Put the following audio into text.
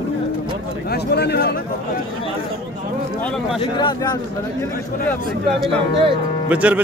Bijir.